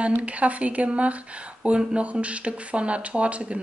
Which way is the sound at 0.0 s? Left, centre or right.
Right.